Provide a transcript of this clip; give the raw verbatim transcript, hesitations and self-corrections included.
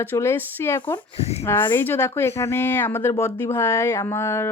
চলে এসেছি এখন। আর এই যে দেখো এখানে আমাদের বদ্দি ভাই, আমার।